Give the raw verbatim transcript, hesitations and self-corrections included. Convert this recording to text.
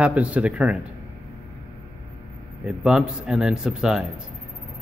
Happens to the current? It bumps and then subsides.